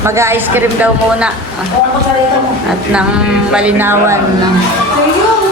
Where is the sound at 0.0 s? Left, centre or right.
Centre.